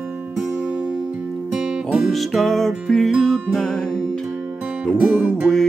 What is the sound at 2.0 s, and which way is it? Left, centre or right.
Music, centre.